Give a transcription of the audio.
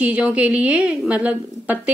चीजों के लिए, मतलब पत्ते।